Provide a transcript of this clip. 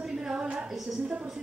Primera ola, el 60%